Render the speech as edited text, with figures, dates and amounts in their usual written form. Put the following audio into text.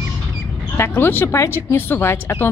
Так, лучше пальчик не сувать, а то он